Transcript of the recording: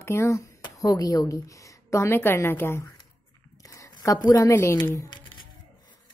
यहाँ होगी होगी। तो हमें करना क्या है, कपूर हमें लेनी है।